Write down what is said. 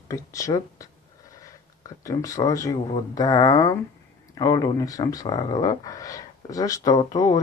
Печат, като им сложих вода, олио не съм слагала, защото.